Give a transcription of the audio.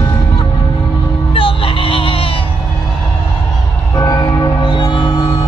No.